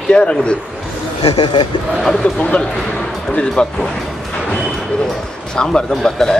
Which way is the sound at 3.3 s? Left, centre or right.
Centre.